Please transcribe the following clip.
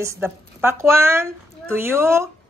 Is the pakwan, tuyo.